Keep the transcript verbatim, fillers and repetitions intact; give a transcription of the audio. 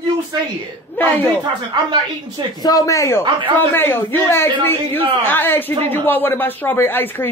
You said. Mayo. I'm detoxing. I'm not eating chicken. So Mayo, I'm, so I'm Mayo, you asked me. You, uh, I asked you, did you want one of my strawberry ice cream?